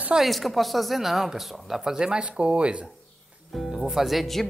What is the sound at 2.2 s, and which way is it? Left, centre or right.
Speech, right.